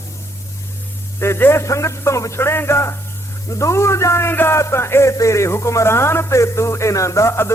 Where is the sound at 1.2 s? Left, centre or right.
Left.